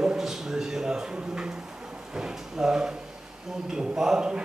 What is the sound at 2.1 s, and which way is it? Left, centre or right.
A man's voice, centre.